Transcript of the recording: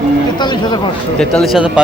43,500। 43,500।